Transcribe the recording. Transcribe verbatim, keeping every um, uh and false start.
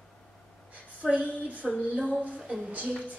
Freed from love and duty.